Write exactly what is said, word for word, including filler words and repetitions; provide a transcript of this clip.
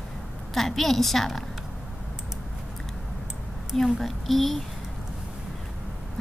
改变一下吧，用个一。